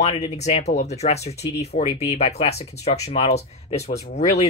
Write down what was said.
Wanted an example of the Dresser TD40B by Classic Construction Models. This was really